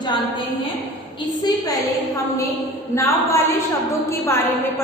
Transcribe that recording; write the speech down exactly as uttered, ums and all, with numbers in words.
जानते हैं। इससे पहले हमने नाव वाले शब्दों के बारे में।